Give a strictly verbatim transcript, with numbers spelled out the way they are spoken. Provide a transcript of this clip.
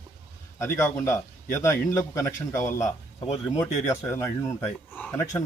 అది కాకుండా ఏదైనా ఇండ్లకు కనెక్షన్ కావాలా, suppose remote areas ఏదైనా ఇండ్లు ఉంటాయి, కనెక్షన్.